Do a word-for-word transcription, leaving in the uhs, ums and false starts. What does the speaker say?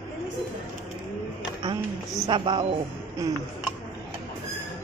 Ang sabaw. Mm.